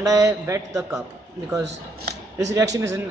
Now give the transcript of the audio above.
And I wet the cup because this reaction is in